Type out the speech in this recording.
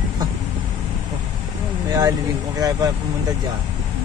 May alibing kung kaya pa pumunta dyan.